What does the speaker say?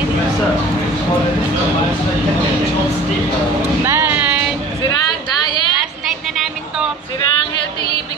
Bye! Sira ang diet! Last night na namin to. Sira ang healthy living.